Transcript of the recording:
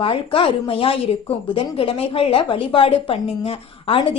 வாழ்க்கை அருமையா இருக்கும். புதன்கிழமைகள்ல வழிபாடு பண்ணுங்க. அனுதி.